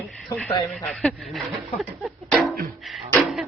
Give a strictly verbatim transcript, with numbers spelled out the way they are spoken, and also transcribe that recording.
สงสัยไหมครับ